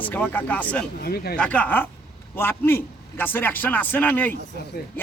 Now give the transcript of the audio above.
খাওয়া কাকা আছেন? কাকা, হ্যাঁ, ও আপনি গাছের অ্যাকশন আছে না নেই?